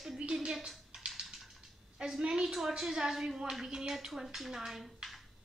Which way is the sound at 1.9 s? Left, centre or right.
Centre.